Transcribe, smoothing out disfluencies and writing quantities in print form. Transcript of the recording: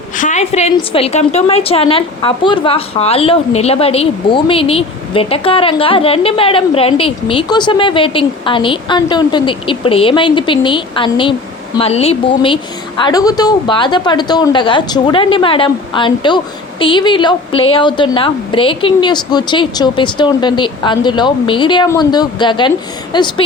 Hi friends, welcome to my channel. Apoorva హాల్లో నిలబడి భూమిని వెటకారంగా రండి మేడం రండి, మీకోసమే వెయిటింగ్ అని అంటూ ఉంటుంది. ఇప్పుడు ఏమైంది పిన్ని అని మళ్ళీ భూమి అడుగుతూ బాధపడుతూ ఉండగా చూడండి మేడం అంటూ టీవీలో ప్లే అవుతున్న బ్రేకింగ్ న్యూస్ గురించి చూపిస్తూ ఉంటుంది. అందులో మీడియా ముందు గగన్.